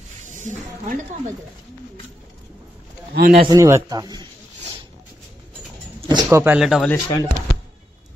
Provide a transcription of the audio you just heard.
हाँ, ऐसे नहीं बजता। इसको पहले डबल स्टैंड।